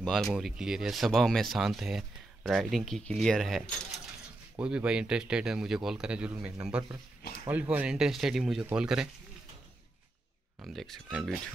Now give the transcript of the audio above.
बाल मोरी क्लियर है, स्वभाव में शांत है, राइडिंग की क्लियर है। कोई भी भाई इंटरेस्टेड है मुझे कॉल करें जरूर मेरे नंबर पर। Only for interested ही मुझे कॉल करें। हम देख सकते हैं ब्यूटीफुल।